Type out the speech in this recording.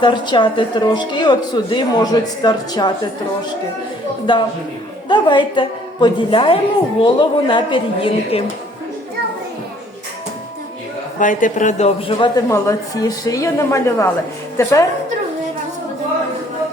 Торчати трошки, і от сюди можуть стирчати трошки. Да. Давайте поділяємо голову на пір'їнки. Давайте продовжувати. Молодці, шию намалювали. Тепер Другий раз будемо малювати.